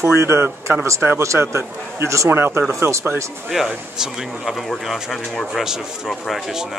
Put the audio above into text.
For you to kind of establish that you just weren't out there to fill space? Yeah, it's something I've been working on, trying to be more aggressive throughout practice, and